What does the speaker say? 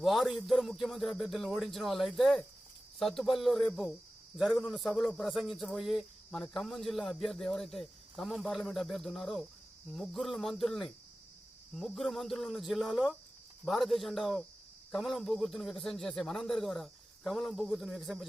వారు ఇద్దరు ముఖ్యమంత్రి అభ్యర్థులను ఓడించిన వాళ్ళైతే సత్తుపల్లిలో రేపు జరగనున్న సభలో ప్రసంగించబోయి మన ఖమ్మం జిల్లా అభ్యర్థి ఎవరైతే ఖమ్మం పార్లమెంట్ అభ్యర్థి ఉన్నారో ముగ్గురు మంత్రులు ఉన్న జిల్లాలో భారతీయ జెండా కమలం పువ్వు గుర్తును వికసించేసే మనందరి ద్వారా కమలం పువ్వు గుర్తును వికసింప.